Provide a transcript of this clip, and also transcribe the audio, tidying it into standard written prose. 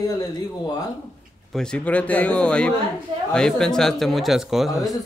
Ella le dijo algo. Pues sí, pero te digo, ahí pensaste muchas cosas. A veces.